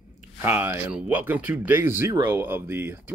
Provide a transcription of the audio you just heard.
Hi, and welcome to day 0 of the